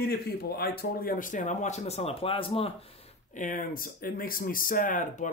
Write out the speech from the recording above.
Media people, I totally understand. I'm watching this on a plasma, and it makes me sad, but